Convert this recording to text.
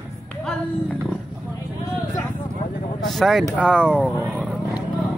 Side out.